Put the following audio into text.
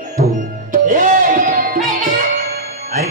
ए! अरे.